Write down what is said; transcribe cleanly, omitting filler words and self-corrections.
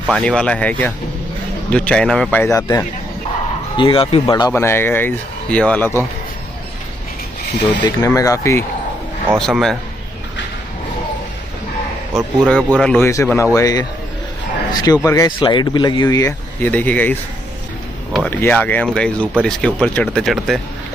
पानी वाला है क्या, जो चाइना में पाए जाते हैं। ये काफ़ी बड़ा बनाया गया है ये वाला तो, जो देखने में काफ़ी औसम है और पूरा का पूरा लोहे से बना हुआ है ये। इसके ऊपर गाइस स्लाइड भी लगी हुई है, ये देखिए गाइस। और ये आ गए हम गाइस ऊपर, इसके ऊपर चढ़ते चढ़ते।